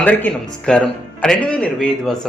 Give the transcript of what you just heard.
అందరికీ నమస్కారం. 2025వ.